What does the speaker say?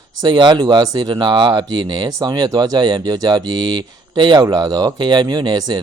စိတ်အားလူအားစေတနာအားအပြည့်နဲ့ဆောင်ရွက်သွားကြရန်ပြောကြားပြီးတက်ရောက်လာသောခရိုင်မြို့နယ်အဆင့်။